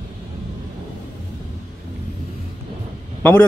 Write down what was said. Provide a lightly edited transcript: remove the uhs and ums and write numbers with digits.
마무리.